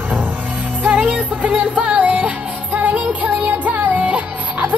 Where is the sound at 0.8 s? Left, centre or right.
Right.